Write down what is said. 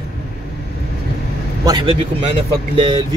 مرحبا بكم معنا في هذا.